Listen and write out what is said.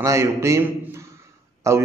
معناها يقيم أو.